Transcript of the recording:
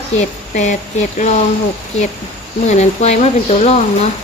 787 รอง 67 เมื่อนั้นปล่อยมาเป็นตัวรองเนาะ